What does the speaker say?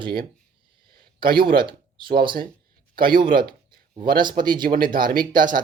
જોઈએ. કયું વ્રત, શું આવશે? કયું વ્રત વનસ્પતિ જીવનની ધાર્મિકતા સાથે